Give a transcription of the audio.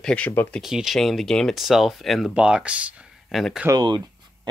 Picture book, the keychain, the game itself, and the box, and a code.